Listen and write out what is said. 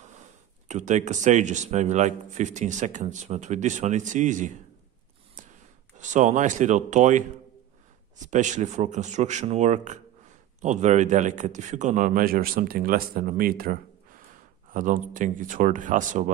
It will take us ages, maybe like 15 seconds, but with this one it's easy. So nice little toy, especially for construction work. Not very delicate. If you're gonna measure something less than a meter, I don't think it's worth the hassle.